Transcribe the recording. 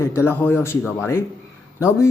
တလက်ဟောရောက်ရှိသွားပါတယ်။နောက်ပြီး